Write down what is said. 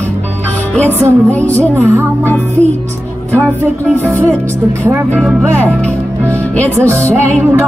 It's amazing how my feet perfectly fit the curve of your back. It's a shame.